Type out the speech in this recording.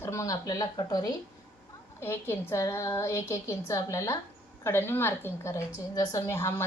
तर मग आपल्याला कटोरी 1 इंच, 1-1 इंच आपल्याला कडेने मार्किंग करायची. जसं मी हा.